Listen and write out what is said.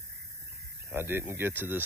I didn't get to this